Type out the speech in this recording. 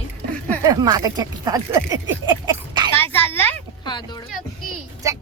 माग चक्की चालू आहे. काय चाललंय? हा दोड. चक्की.